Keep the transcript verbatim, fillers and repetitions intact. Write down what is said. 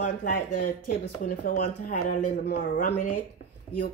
Want like the tablespoon, if you want to add a little more rum in it, you.